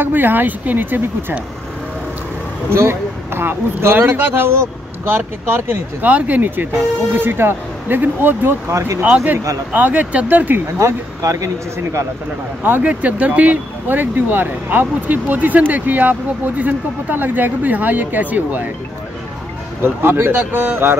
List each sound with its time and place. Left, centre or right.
0.0 s speech: right
2.7 s speech: right
8.6 s speech: right
9.0 s speech: right
10.8 s speech: right
12.6 s speech: right
19.8 s speech: right